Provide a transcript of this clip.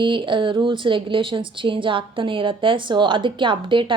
Rules regulations change ಆಗ್ತಾನೆ ಇರುತ್ತೆ. So ಅದಕ್ಕೆ ಅಪ್ಡೇಟ್.